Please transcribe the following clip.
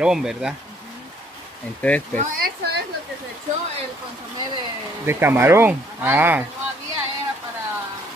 ¿Verdad? Entonces, pues. No, eso es lo que se echó el consomé de camarón. Ajá, lo que no había era para.